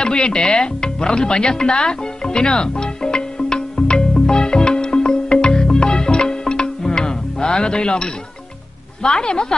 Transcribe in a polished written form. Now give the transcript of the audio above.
డబ్బు ఏంటే బుర్రలు పనిచేస్తుందా? తిను. బాగా తోయి లోపలికి. వాడేమో.